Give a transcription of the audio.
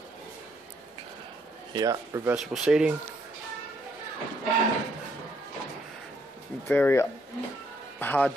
Yeah, reversible seating. Very hard.